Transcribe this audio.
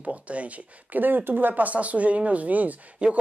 Importante, porque daí o YouTube vai passar a sugerir meus vídeos e eu